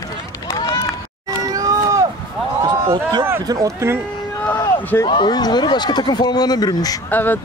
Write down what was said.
ODTÜ yok. Bütün ODTÜ'nün oyuncuları başka takım formalarına bürünmüş. Evet.